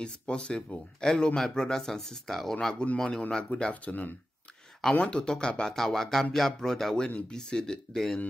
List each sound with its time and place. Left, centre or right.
0.0 s speech: centre
2.5 s speech: left
3.7 s speech: left
4.9 s speech: left
7.1 s speech: left
7.3 s speech: centre